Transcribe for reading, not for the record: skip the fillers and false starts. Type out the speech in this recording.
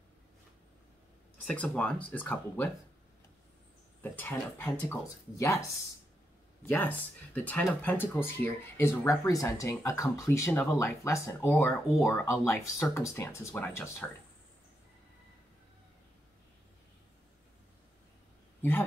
Six of Wands is coupled with the Ten of Pentacles. Yes. Yes. The Ten of Pentacles here is representing a completion of a life lesson or a life circumstance is what I just heard. You have